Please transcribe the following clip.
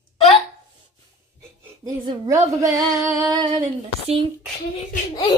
There's a rubber band in the sink.